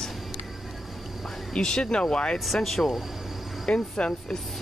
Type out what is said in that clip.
You should know why. It's sensual. Incense is